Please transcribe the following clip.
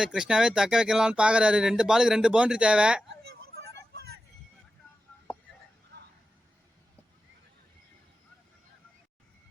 கிருஷ்ணாவே தக்க வைக்கலாம்னு பார்க்குறாரு. 2 பாலுக்கு 2 பவுண்டரி தேவை.